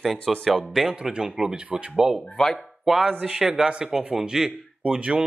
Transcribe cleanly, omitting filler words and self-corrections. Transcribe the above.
Assistente social dentro de um clube de futebol vai quase chegar a se confundir com o de um